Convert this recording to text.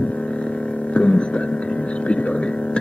Konstantin Spiridonovic.